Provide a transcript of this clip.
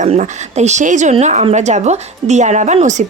না, তাই সেই জন্য আমরা যাব দিয়ারা বা নসিব।